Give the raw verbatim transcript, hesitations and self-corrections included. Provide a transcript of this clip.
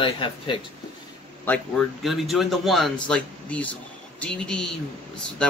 I have picked. Like, we're gonna be doing the ones, like these D V Ds that